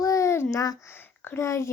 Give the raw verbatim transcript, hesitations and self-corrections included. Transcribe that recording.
На краї.